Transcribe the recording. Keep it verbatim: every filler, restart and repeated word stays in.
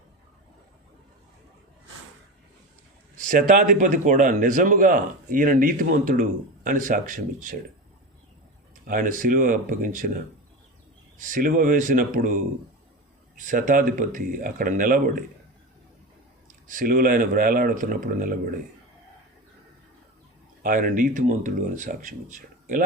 శతాధిపతి కూడా నిజముగా ఈయన నీతిమంతుడు అని సాక్ష్యం ఇచ్చాడు. ఆయన సిలువ అప్పగించిన, సిలువ వేసినప్పుడు శతాధిపతి అక్కడ నిలబడి, సిలువలో ఆయన వ్రేలాడుతున్నప్పుడు నిలబడి ఆయన నీతిమంతుడు అని సాక్ష్యం ఇచ్చాడు. ఇలా.